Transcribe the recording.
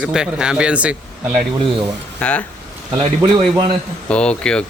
Ambience? നല്ല അടിപൊളി വൈബാണ്. ആ. നല്ല അടിപൊളി വൈബാണ്. ഓക്കെ.